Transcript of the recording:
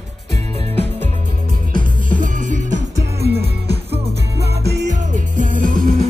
Ich mit Antenne von Radio.